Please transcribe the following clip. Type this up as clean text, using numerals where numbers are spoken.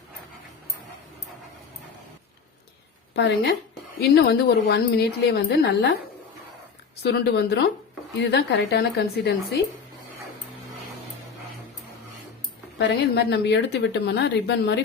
பாருங்க, இன்னும் வந்து ஒரு 1 மினிட்லயே வந்து நல்லா சுருண்டு வந்துடும். இதுதான் கரெக்டான கன்சிஸ்டன்சி. பாருங்க, இந்த மாதிரி நம்ம எடுத்து விட்டோம்னா ரிப்பன் மாதிரி.